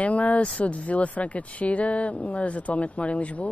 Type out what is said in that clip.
Sou de Vila Franca de Xira, mas atualmente moro em Lisboa.